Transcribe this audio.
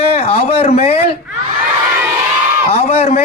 அவர் மேல்.